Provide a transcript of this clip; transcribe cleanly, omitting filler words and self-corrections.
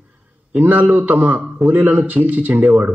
ఇన్నాళ్ళు తమ కూలీలను చీల్చి చెండేవాడు.